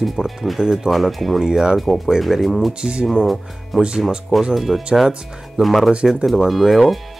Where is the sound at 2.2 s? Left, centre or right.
Centre.